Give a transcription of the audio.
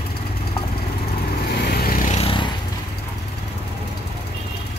(no speech)